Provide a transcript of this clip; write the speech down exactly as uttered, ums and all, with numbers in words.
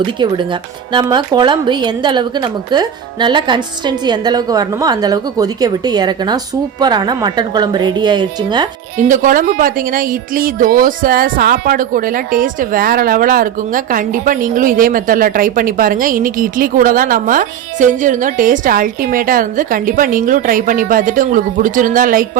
கொதிக்க விடுங்க. நம்ம குழம்பு எந்த அளவுக்கு நமக்கு நல்லா கன்சிஸ்டன்சி எந்த அளவுக்கு வரணுமோ அந்த அளவுக்கு கொதிக்க விட்டு இறக்குனா சூப்பரான மட்டன் குழம்பு ரெடி ஆயிடுச்சுங்க. இந்த குழம்பு பார்த்தீங்கன்னா இட்லி, தோசை, சாப்பாடு கூட எல்லாம் டேஸ்ட்டு வேறு லெவலாக இருக்குங்க. கண்டிப்பாக நீங்களும் இதே மெத்தடில் ட்ரை பண்ணி பாருங்கள். இன்றைக்கி இட்லி கூட தான் நம்ம செஞ்சுருந்தோம். டேஸ்ட் அல்டிமேட்டாக இருந்தது. கண்டிப்பாக நீங்களும் ட்ரை பண்ணி பார்த்துட்டு உங்களுக்கு பிடிச்சிருந்தா லைக்.